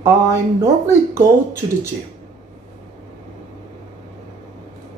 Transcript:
I normally go to the gym.